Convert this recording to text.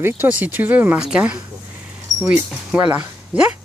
Avec toi si tu veux, Marc. Hein. Oui, voilà. Viens.